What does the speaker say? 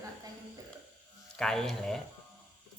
ไกลกันเติบ ไกลหั้นแหละ